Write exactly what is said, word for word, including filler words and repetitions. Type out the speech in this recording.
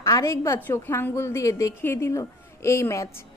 আরেকবার চোখে আঙ্গুল দিয়ে দেখিয়ে দিল এই ম্যাচ।